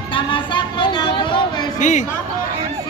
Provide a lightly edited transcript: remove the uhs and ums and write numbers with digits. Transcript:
Tamasak Manabo versus Mako FC.